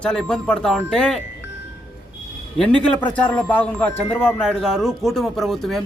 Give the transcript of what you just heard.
చాలా ఇబ్బంది పడుతూ ఉంటే ఎన్నికల ప్రచారంలో భాగంగా చంద్రబాబు నాయుడు గారు కూటమి ప్రభుత్వం ఏం